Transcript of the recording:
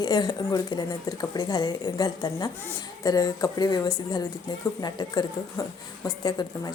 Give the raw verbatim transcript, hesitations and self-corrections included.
अंघोळ केल्यानंतर कपडे घाले घालताना तर कपडे व्यवस्थित घालू देत नाही, खूप नाटक करतो, मस्त्या करतो माझ्या.